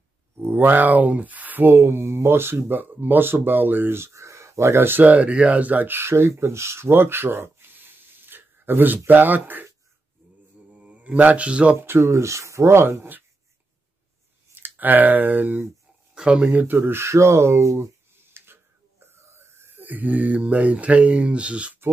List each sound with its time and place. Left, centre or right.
0.4 s speech: right
10.7 s mantra: centre
11.7 s speech: right
14.5 s speech: right
16.2 s speech: centre
16.4 s speech: right
18.2 s a sound: right
19.0 s speech: right; by 21.7 s centre